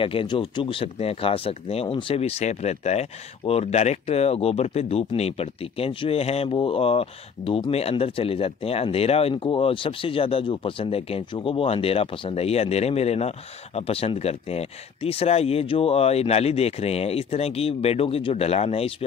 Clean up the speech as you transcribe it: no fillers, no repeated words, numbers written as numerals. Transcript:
केंचुए चुग सकते हैं, खा सकते हैं, उनसे भी सेफ रहता है और डायरेक्ट गोबर पे धूप नहीं पड़ती। केंचुए हैं वो धूप में अंदर चले जाते हैं। अंधेरा इनको सबसे ज़्यादा जो पसंद है केंचुओं को, वो अंधेरा पसंद है, ये अंधेरे में रहना पसंद करते हैं। तीसरा, ये जो ये नाली देख रहे हैं, इस तरह की बेडों की जो ढलान है, इस पर।